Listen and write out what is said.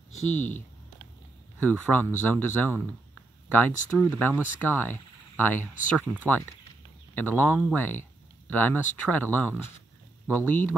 He who from zone to zone guides through the boundless sky thy certain flight, in the long way that I must tread alone, will lead.